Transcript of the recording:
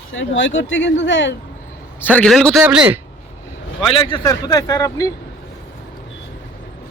Sir ভয় করছে কিন্তু স্যার। স্যার গেলেন কোথায় আপনি? ভয় লাগছে স্যার। কোথায় স্যার আপনি?